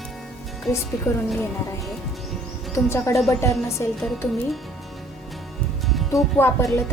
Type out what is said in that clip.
Crispy करून घेणार आहे. तुमच्याकडं बटर नसेल तर तुम्ही तूप वापरलं.